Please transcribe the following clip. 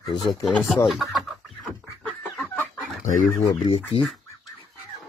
Eles já querem sair. Aí eu vou abrir aqui.